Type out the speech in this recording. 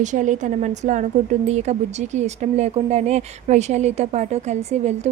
వైశాలి తన మనసులో అనుకుంటుంది. ఇక బుజ్జికి ఇష్టం లేకుండానే వైశాలితో పాటు కలిసి వెళ్తూ.